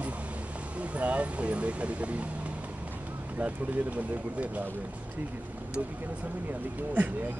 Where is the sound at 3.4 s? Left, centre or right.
Right.